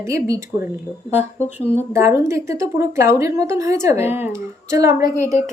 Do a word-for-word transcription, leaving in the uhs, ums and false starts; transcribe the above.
দিয়ে বিট করে নিল। বাহ, খুব সুন্দর। দারুণ দেখতে তো, পুরো ক্লাউডের মতন হয়ে যাবে। হ্যাঁ। চলো আমরা কি এটা।